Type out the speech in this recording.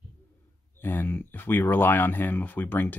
And if we rely on him, if we bring to